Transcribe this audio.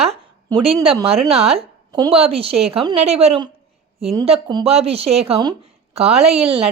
முடிந்த மறுநாள் கும்பாபிஷேகம் நடைபெறும். இந்த கும்பாபிஷேகம் காலையில்.